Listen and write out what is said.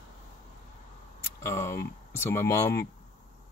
So my mom